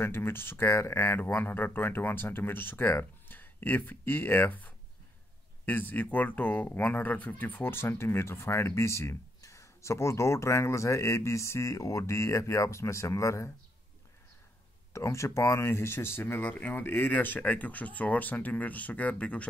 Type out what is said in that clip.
Centimeter square and 121 centimeter square. If EF is equal to 154 centimeter, find BC. Suppose दो triangles है ABC और DEF, ये आपस में सिमिलर है, तो यम पान one हिश similar. इहुंद area अक्युक 64 centimetre square, बेकिक।